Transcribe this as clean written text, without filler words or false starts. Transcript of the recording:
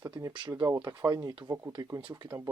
Niestety nie przylegało tak fajnie i tu wokół tej końcówki tam była